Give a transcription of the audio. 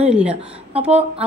ഇല്ല. അപ്പോൾ.